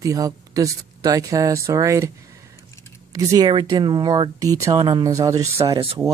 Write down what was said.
The Hulk, this diecast, alright. You can see everything more detailed on this other side as well.